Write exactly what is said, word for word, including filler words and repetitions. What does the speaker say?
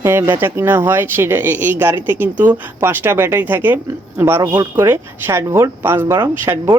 বেচা কিনা হয়। সেটা এই গাড়িতে কিন্তু পাঁচটা ব্যাটারি থাকে, বারো ভোল্ট করে, ষাট ভোল্ট, পাঁচ বারো ষাট ভোল্ট।